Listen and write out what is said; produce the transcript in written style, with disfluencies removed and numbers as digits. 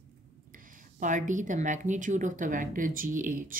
Part D, the magnitude of the vector GH.